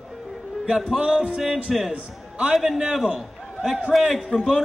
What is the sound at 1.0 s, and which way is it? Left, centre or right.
Music, right.